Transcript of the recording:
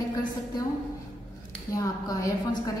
कर सकते हो। यहाँ आपका एयरफोन्स कनेक्ट।